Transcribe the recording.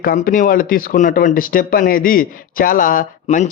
Company వాళ్ళు తీసుకున్నటువంటి step అనేది చాలా మంచి.